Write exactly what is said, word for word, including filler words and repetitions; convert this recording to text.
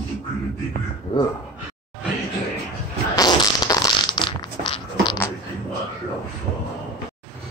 Depuis le début. Ugh. Remettez-moi l'enfant.